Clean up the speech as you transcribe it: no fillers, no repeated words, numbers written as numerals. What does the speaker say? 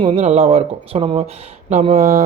வந்து நல்லாவா இருக்கும். ஸோ நம்ம